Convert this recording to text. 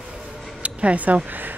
Okay, so